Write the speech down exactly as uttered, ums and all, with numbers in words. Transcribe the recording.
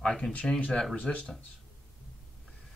I can change that resistance.